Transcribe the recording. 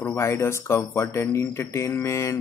Provide us comfort and entertainment.